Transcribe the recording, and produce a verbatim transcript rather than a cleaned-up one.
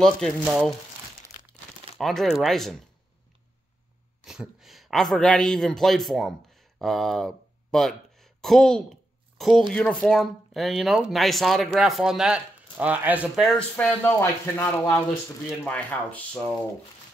Looking, though, Andre Rison. I forgot he even played for him. Uh, but cool, cool uniform, and, you know, nice autograph on that. Uh, as a Bears fan, though, I cannot allow this to be in my house. So.